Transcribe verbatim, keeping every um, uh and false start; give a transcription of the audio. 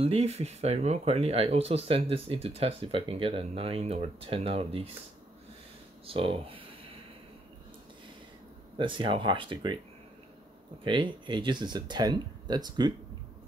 Believe if I remember correctly, I also sent this into test if I can get a nine or a ten out of these. So let's see how harsh they grade. Okay, Aegis is a ten. That's good.